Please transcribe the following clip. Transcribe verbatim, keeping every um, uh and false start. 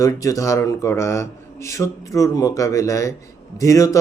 ধৈর্য ধারণ করা, শত্রুর মোকাবেলায় দৃঢ়তা।